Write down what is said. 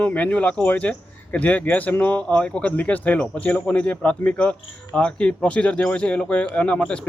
Manual આખું હોય છે કે જે ગેસ એમનો એક વખત લીકેજ થયેલો પછી એ લોકોની જે પ્રાથમિક આખી પ્રોસિજર જે હોય છે, એ લોકો એના માટે.